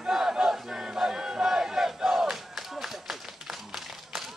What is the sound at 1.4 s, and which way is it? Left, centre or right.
Battle cry, centre.